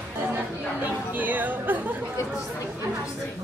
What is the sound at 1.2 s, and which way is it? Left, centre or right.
Speech, right.